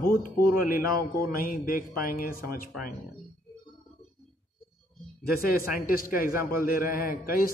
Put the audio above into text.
अभूतपूर्व लीलाओं को नहीं देख पाएंगे, समझ पाएंगे। जैसे साइंटिस्ट का एग्जाम्पल दे रहे हैं, कई।